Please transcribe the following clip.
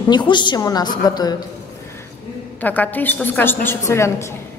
Не хуже, чем у нас готовят? Так, а ты что скажешь насчет солянки?